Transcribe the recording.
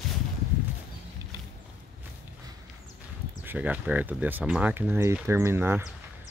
Vou chegar perto dessa máquina e terminar.